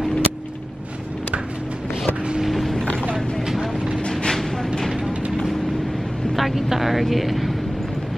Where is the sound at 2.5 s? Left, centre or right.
Centre.